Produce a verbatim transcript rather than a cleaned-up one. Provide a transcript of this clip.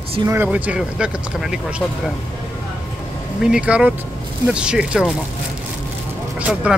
Sinon الا بغيتي غير وحده كتقام عليك ب عشرة دراهم. Mini carottes نفس الشيء حتى هما عشرة دراهم.